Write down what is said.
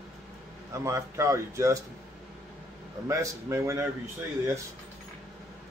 I might have to call you, Justin, or message me whenever you see this.